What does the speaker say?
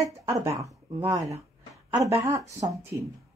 4، voilà 4 سنتيم.